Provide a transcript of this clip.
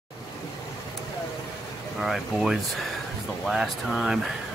All right, boys, this is the last time.